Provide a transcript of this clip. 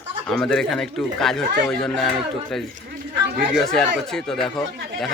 আমাদের এখানে একটু কাজ হচ্ছে, ওই জন্য আমি একটু একটা ভিডিও শেয়ার করছি। তো দেখো দেখা।